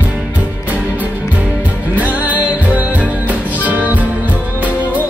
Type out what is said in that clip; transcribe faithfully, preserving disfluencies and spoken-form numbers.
Najgłębszy.